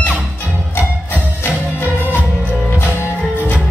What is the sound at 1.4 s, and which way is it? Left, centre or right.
Music, left.